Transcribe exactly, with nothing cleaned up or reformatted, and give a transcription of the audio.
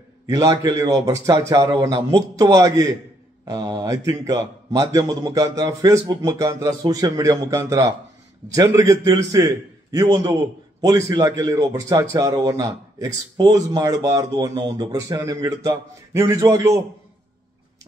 ಇಲಾಖೆಯಲ್ಲಿರುವ ಭ್ರಷ್ಟಾಚಾರವನ್ನ ಮುಕ್ತವಾಗಿ I think ಮಾಧ್ಯಮದ ಮುಖಾಂತರ, ಫೇಸ್ಬುಕ್ ಮುಖಾಂತರ, ಸೋಷಿಯಲ್ ಮೀಡಿಯಾ ಮುಖಾಂತರ ಜನರಿಗೆ ತಿಳಿಸಿ ಈ ಒಂದು ಪೊಲೀಸ್ ಇಲಾಖೆಯಲ್ಲಿರುವ ಭ್ರಷ್ಟಾಚಾರವನ್ನ ಎಕ್ಸ್ಪೋಸ್ ಮಾಡಬಾರ್ದು ಅನ್ನೋ ಒಂದು ಪ್ರಶ್ನೆನ ನಿಮ್ಗೆ ಇಡುತ್ತಾ, ನೀವು ನಿಜವಾಗ್ಲೂ.